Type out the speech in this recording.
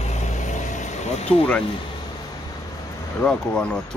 Abaturanyi, ku bantu.